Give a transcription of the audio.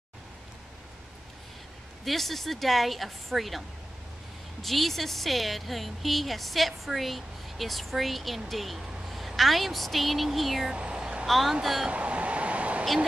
This is the day of freedom. Jesus said, whom he has set free is free indeed. I am standing here in the